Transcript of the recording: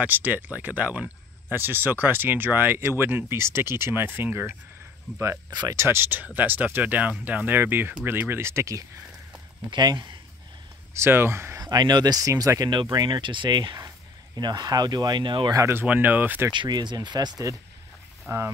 Touched it like that one. That's just so crusty and dry, it wouldn't be sticky to my finger. But if I touched that stuff down there, it'd be really, really sticky. Okay? So I know this seems like a no-brainer to say, you know, how do I know, or how does one know if their tree is infested?